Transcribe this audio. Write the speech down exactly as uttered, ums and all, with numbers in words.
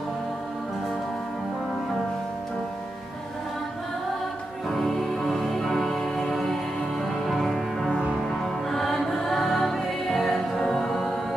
I'm a creep. I'm a weirdo.